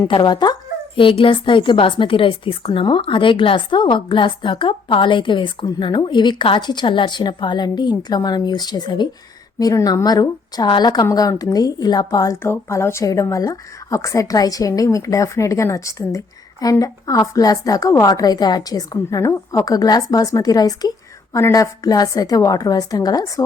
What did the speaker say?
తర్వాత ఏ గ్లాస్తో అయితే బాస్మతి రైస్ తీసుకున్నామో అదే గ్లాస్తో ఒక గ్లాస్ దాకా పాలు అయితే వేసుకుంటున్నాను. ఇవి కాచి చల్లార్చిన పాలండి, ఇంట్లో మనం యూస్ చేసేవి. మీరు నమ్మరు, చాలా కమ్మగా ఉంటుంది ఇలా పాలతో పలావ్ చేయడం వల్ల. ఒకసారి ట్రై చేయండి, మీకు డెఫినెట్గా నచ్చుతుంది. And half glass దాకా వాటర్ అయితే యాడ్ చేసుకుంటున్నాను. ఒక గ్లాస్ బాస్మతి రైస్కి 1.5 గ్లాస్ అయితే వాటర్ వేస్తాం కదా, సో.